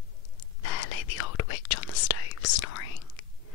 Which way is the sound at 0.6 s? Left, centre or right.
Left.